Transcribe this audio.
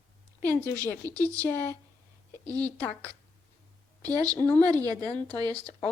Więc już je widzicie. I tak, numer 1 to jest.